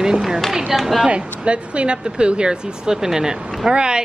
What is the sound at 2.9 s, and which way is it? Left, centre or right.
Speech, centre.